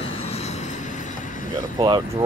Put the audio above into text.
You got to pull out drawer.